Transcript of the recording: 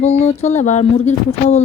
বললেও চলে বা মুরগির খোসা।